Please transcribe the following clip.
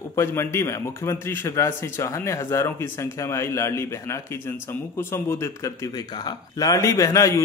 उपज मंडी में मुख्यमंत्री शिवराज सिंह चौहान ने हजारों की संख्या में आई लाडली बहना के जनसमूह को संबोधित करते हुए कहा, लाडली बहना।